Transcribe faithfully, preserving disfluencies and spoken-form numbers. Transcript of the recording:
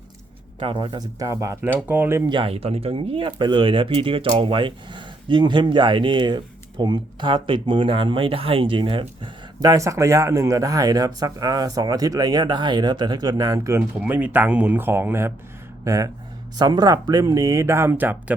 เก้าร้อยเก้าสิบเก้า บาท แล้วก็เล่มใหญ่ตอนนี้ก็เงียบไปเลยนะพี่ที่ก็จองไว้ ยิ่งเล่มใหญ่นี่ผมถ้าติดมือนานไม่ได้จริงๆนะครับ ได้สักระยะหนึ่งอะได้นะครับ สักอาสองอาทิตย์อะไรเงี้ยได้นะครับแต่ถ้าเกิดนานเกินผมไม่มีตังค์หมุนของนะครับนะฮะสำหรับเล่มนี้ด้ามจับจะ